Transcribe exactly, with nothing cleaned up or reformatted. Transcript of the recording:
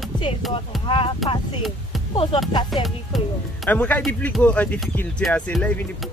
Sé zòt ha pasé, pou zòt ka sèvi Kwéyòl? Mwen kay di pli gwo difikilte a, se lè i vini pou.